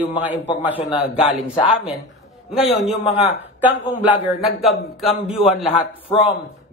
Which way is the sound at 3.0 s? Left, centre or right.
Left.